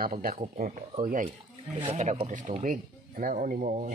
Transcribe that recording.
Pagdakop kong oyay. Di ka kadakop sa tubig. Anao nimo.